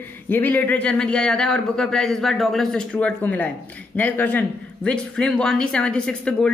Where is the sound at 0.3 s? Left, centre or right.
Centre.